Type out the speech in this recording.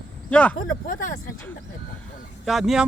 야, 그거는 보다가 산 찍는다 했다. 야, 니.